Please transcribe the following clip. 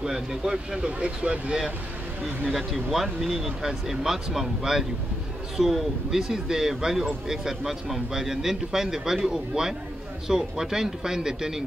Squared. The coefficient of x squared there is negative 1, meaning it has a maximum value. So this is the value of x at maximum value. And then to find the value of y, so we're trying to find the turning